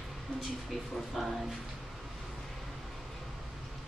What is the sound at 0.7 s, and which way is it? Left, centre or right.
Speech, centre.